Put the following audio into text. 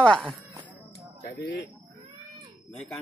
Pak? Jadi.